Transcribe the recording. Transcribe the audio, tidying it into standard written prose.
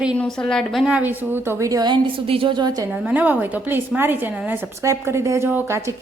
નું સલાડ બનાવીશું, તો વિડીયો એન્ડ સુધી જોજો. ચેનલમાં નવા હોય તો પ્લીઝ મારી ચેનલને સબસ્ક્રાઈબ કરી દેજો. કાચી.